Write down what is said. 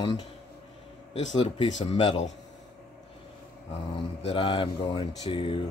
This little piece of metal that I am going to